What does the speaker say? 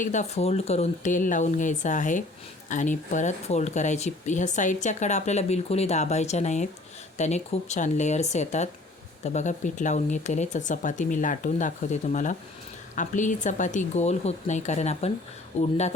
एकदा फोल्ड करून तेल लावून घ्यायचं आहे आणि परत फोल्ड करायची. ह्या साईडच्या कडा आपल्याला बिलकुलही दाबायच्या नाहीत, त्याने खूप छान लेयर्स येतात. तर बघा, पीठ लावून घेतलेले. तर चपाती मी लाटून दाखवते तुम्हाला. आपली ही चपाती गोल होत नाही, कारण आपण उंडा.